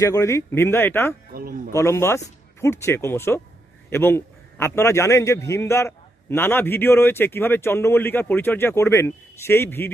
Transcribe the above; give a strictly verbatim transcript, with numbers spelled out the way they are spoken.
করে দিই ভীমদা, এটা কলম্বাস ফুটছে ক্রমশ। এবং আপনারা জানেন যে ভীমদার নানা ভিডিও রয়েছে কিভাবে চন্দ্রমল্লিকার পরিচর্যা করবেন, সেই ভিডিও।